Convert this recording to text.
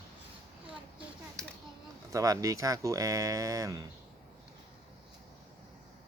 สวัสดีค่ะครูแอน สวัสดีค่ะครูแอน